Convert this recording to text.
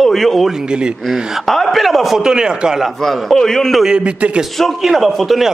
Oyo yo olingeli aa mpe na bafoto ne ya kala. Oyo yo nde oyebi te ke soki na bafoto ne ya.